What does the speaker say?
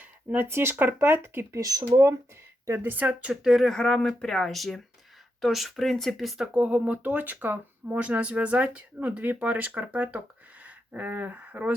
На ці шкарпетки пішло 54 грами пряжі. Тож, в принципі, з такого моточка можна зв'язати, ну, дві пари шкарпеток.